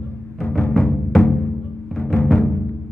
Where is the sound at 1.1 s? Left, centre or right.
Centre.